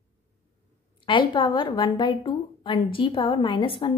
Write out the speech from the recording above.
L power 1/2 and G power -1.